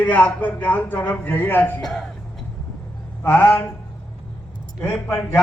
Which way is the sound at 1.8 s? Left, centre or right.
Centre.